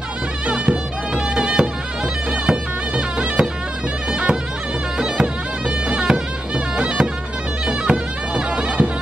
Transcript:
(no speech)